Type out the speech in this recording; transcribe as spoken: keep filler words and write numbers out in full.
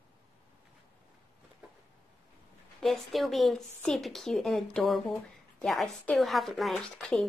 They're still being super cute and adorable. Yeah, I still haven't managed to clean.